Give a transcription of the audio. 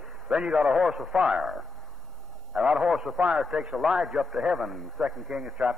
Then you got a horse of fire. And that horse of fire takes Elijah up to heaven, 2 Kings chapter